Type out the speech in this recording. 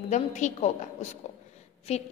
एकदम थिक होगा उसको। फिर।